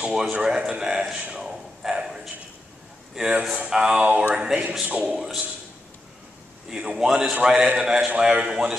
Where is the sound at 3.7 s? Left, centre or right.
Centre.